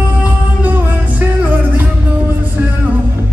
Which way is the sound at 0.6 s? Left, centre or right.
Right.